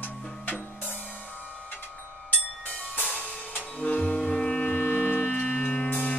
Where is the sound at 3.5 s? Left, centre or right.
Left.